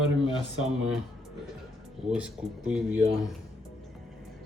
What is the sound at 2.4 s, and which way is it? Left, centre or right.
Speech, centre.